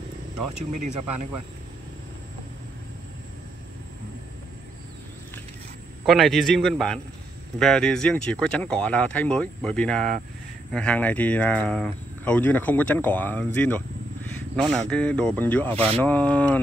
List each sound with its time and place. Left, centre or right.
0.4 s speech: right
6.0 s speech: centre